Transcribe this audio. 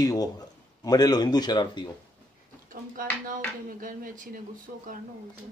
हो, मरेलो हिंदू शरारती हो। कम काज ना हो तो घर में अच्छी ने गुस्सो करनो हो।